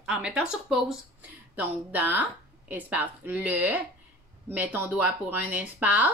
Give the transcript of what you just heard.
En mettant sur pause. Donc, dans, espace, le, mets ton doigt pour un espace.